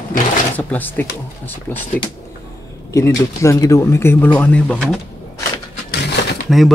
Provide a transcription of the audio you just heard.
Guys, nasa plastic oh, nasa plastic. Kini dutlan gid wa may kahibalo ani ba ho? Nay.